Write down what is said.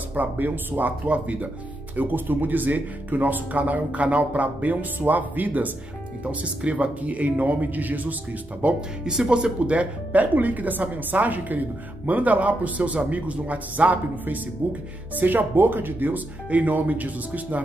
Para abençoar a tua vida. Eu costumo dizer que o nosso canal é um canal para abençoar vidas. Então se inscreva aqui em nome de Jesus Cristo, tá bom? E se você puder, pega o link dessa mensagem, querido, manda lá para os seus amigos no WhatsApp, no Facebook, seja a boca de Deus em nome de Jesus Cristo.